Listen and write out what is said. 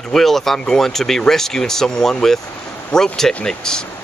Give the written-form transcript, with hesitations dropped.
Will if I'm going to be rescuing someone with rope techniques.